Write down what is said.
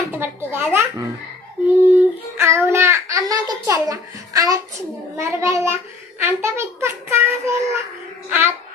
ಅಂತ ಬರ್ತೀರ. అవునా అమ్మకి చెల్ల అలా చిన్న మరవల్ల అంత పెద్ద కాదల్ల.